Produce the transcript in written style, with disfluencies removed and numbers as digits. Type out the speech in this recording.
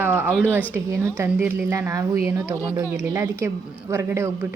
ಅವಳು ಅಷ್ಟೇ ಏನೂ ತಂದಿರಲಿಲ್ಲ, ನಾವು ಏನೂ ತೊಗೊಂಡೋಗಿರಲಿಲ್ಲ. ಅದಕ್ಕೆ ಹೊರಗಡೆ ಹೋಗ್ಬಿಟ್ಟು.